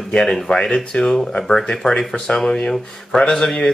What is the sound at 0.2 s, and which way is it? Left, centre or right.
Speech, centre.